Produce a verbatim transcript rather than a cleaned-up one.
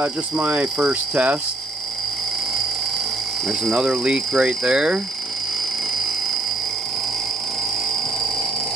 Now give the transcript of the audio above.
Uh, just my first test. There's another leak right there.